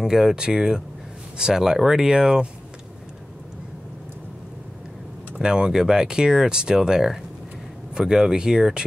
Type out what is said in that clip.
And go to satellite radio. Now we'll go back here, it's still there. If we go over here to